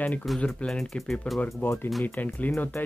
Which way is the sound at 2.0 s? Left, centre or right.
Left.